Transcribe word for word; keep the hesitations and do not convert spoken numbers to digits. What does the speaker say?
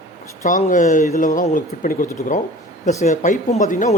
Strong இதில் தான் உங்களுக்கு ஃபிட் பண்ணி கொடுத்துட்ருக்குறோம். ப்ளஸ் பைப்பும் பார்த்தீங்கன்னா.